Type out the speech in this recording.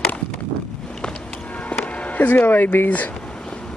Let's go, ABs.